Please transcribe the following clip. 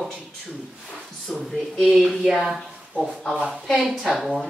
42. So the area of our pentagon.